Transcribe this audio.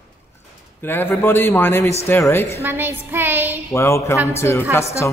Good day everybody, my name is Derek. My name is Pei. Welcome to Custom.